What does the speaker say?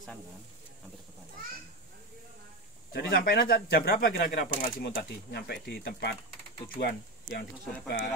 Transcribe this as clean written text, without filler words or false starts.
Kan, hampir perbatasan. Jadi sampai jam berapa kira-kira Bang Alsimo tadi nyampe di tempat tujuan yang disebut?